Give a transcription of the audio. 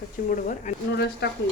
चिमूटभर आणि नूडल्स टाकून.